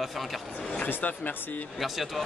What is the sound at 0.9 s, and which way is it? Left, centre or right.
Speech, left.